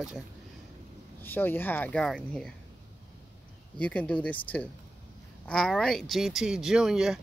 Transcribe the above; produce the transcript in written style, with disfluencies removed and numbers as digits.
Show you how I garden here. You can do this too. All right, GT Junior.